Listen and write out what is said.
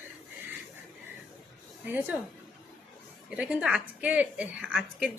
দেখেছো? এটা কিন্তু আজকের।